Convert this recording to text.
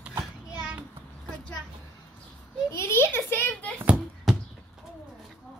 Yeah, good job. You need to save this. Oh.